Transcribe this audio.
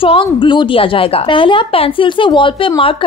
Strong glue दिया जाएगा। पहले आप पेंसिल से वॉल पे मार्क।